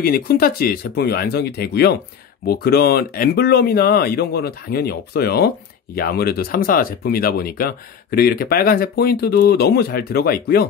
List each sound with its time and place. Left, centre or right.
0.0 s speech: left